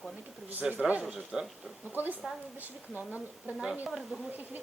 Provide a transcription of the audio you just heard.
Все зразу вже, так? Ну коли ставиш вікно, ну принаймні до глухих вікон.